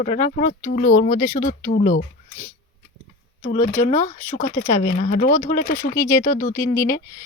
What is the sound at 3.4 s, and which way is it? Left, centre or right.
Speech, left.